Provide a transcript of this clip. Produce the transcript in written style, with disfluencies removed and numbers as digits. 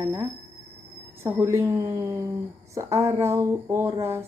Na sa huling sa araw, oras.